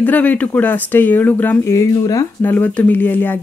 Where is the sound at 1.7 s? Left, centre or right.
Left.